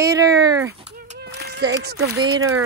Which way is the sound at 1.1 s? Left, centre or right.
Right.